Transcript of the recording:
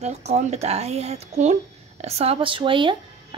ده القوام بتاعها، هي هتكون صعبة شوية.